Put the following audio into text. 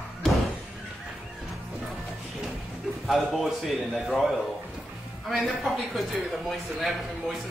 How the boards feeling? They're dry or? I mean, they probably could do with a moisten. They haven't been moistened.